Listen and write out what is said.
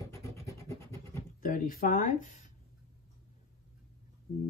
35.